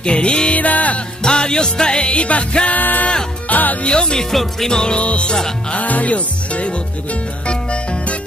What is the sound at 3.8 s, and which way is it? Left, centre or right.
Music, left.